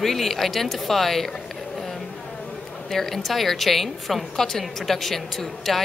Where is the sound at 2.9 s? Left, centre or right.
Centre.